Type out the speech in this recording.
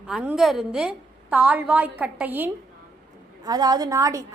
அங்கேருந்து தாழ்வாய்க்கட்டையின் அதாவது நாடி.